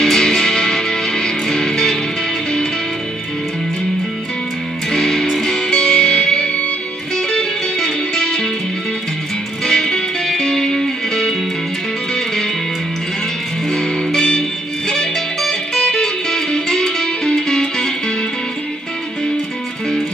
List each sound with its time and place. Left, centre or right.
0.0 s music: centre
4.9 s music: centre
9.7 s music: centre
13.7 s music: centre
15.7 s music: centre